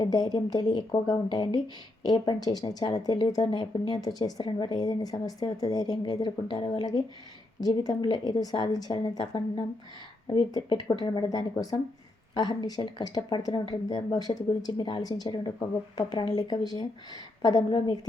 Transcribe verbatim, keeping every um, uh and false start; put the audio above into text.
ధైర్యం, తెలివి ఎక్కువగా ఉంటాయండి. ఏ పని చేసినా చాలా తెలివితో, నైపుణ్యంతో చేస్తారనమాట. ఏదైనా సమస్య వస్తే ధైర్యంగా ఎదుర్కొంటారు. అలాగే జీవితంలో ఏదో సాధించాలనే తపన వీరు పెట్టుకుంటారనమాట. దానికోసం అహర్నిశలు కష్టపడుతూనే ఉంటారు. భవిష్యత్తు గురించి మీరు ఆలోచించేటువంటి ఒక గొప్ప ప్రణాళిక విజయం పదంలో మీకు.